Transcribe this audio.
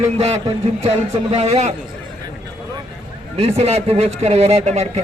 ಪಂಚಮಸಾಲಿ ಸಮುದಾಯ ಮೀಸಲಾತಿಗೋಸ್ಕರ ಹೋರಾಟ ಮಾಡ್ಕೊಂಡು.